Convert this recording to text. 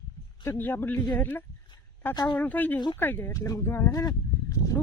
જગ્યા બદલી જાય એટલે તાતા ઓલું થઈ જાય, સુકાઈ જાય. એટલે બધું આને હે ને.